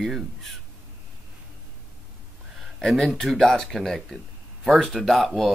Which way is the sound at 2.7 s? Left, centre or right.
Centre.